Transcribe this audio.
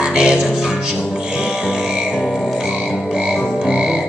Is.